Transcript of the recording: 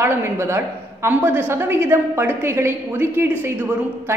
காலம் என்பதால் 50% படுக்கைகளை ஒதுக்கீடு செய்து வரும்.